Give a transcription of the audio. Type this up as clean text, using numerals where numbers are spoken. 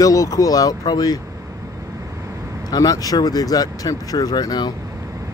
A little cool out, probably. I'm not sure what the exact temperature is right now.